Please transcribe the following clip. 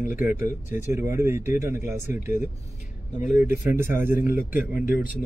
നിങ്ങൾ കേട്ടത്. ചേച്ചി ഒരുപാട് വെയിറ്റ് ചെയ്തിട്ടാണ് ക്ലാസ് കിട്ടിയത്. നമ്മൾ ഡിഫറെൻറ്റ് സാഹചര്യങ്ങളിലൊക്കെ വണ്ടി ഓടിച്ച്.